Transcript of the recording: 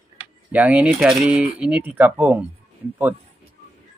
Yang ini dari ini digabung input.